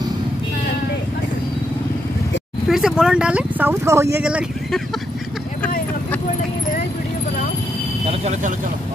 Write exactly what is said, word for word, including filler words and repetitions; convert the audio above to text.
फिर से बोलन डाले साउथ का होइए लगे। ए भाई हम भी बोल रहे हैं, मेरा ही वीडियो बनाओ। चलो चलो चलो चलो।